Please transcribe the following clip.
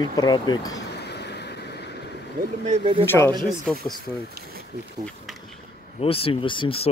Пробег. Ինչ արժի, сколько стоит? 8 800.